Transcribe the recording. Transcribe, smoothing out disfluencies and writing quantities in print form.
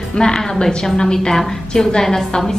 Mã A758, chiều dài là 66.